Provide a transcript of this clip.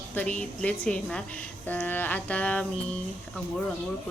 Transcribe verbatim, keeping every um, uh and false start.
तरी इथलेच येणार. तर आता मी आंघोळ वांघोळ.